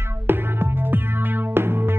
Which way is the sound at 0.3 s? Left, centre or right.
Right.